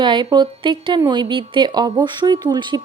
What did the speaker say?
প্রত্যেকটা নৈবেদ্যে অবশ্যই তুলসী।